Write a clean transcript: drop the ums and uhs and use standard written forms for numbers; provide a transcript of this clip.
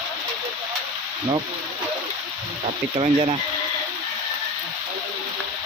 Nok. Kapit ka lang dyan ah.